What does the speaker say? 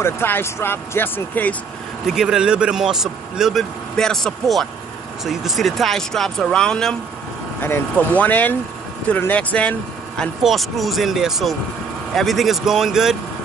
Put a tie strap just in case to give it a little bit of more, little bit better support. So you can see the tie straps around them, and then from one end to the next end, and 4 screws in there. So everything is going good.